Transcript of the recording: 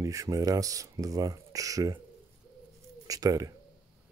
Mieliśmy raz, dwa, trzy, cztery.